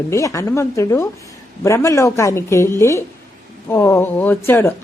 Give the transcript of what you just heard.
హనుమంతుడు బ్రహ్మలోకానికి వెళ్ళి వచ్చాడు.